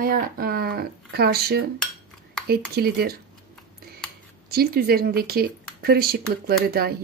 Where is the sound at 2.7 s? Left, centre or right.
Right.